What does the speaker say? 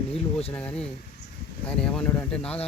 నీళ్ళు పోసినా కానీ ఆయన ఏమన్నాడు అంటే నా.